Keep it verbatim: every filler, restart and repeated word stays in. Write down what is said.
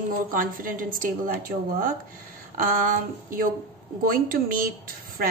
More confident and stable at your work. Um, you're going to meet friends.